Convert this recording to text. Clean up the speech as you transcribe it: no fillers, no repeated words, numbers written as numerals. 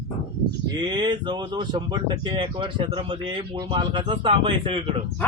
हे जवळजवळ 100% ॲक्वायर क्षेत्रामध्ये मूळ मालकाचाच ताबा आहे सगळीकडं.